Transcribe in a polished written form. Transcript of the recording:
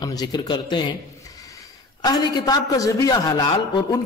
हम जिक्र करते हैं। अहले किताब का ज़बीहा हलाल और उन।